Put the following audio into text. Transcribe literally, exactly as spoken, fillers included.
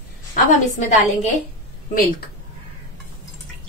अब हम इसमें डालेंगे मिल्क।